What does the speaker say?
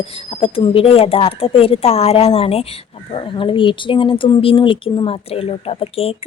അപ്പോൾ തുമ്പിയുടെ യഥാർത്ഥ പേര് താര എന്നാണ്. അപ്പോൾ ഞങ്ങൾ വീട്ടിലിങ്ങനെ തുമ്പി എന്ന് വിളിക്കുന്നു മാത്രമേ ഉള്ളൂ കേട്ടോ. അപ്പോൾ കേക്ക്.